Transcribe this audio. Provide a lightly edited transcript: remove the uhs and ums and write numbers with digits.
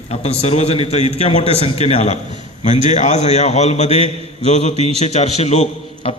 आपण सर्वजण इथं इतक्या मोठ्या संख्येने आलात, म्हणजे आज या हॉलमध्ये जवळजवळ 300-400 लोक.